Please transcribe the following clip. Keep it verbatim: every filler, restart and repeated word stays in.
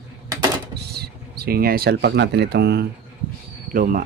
Sige nga, isalpak natin itong luma.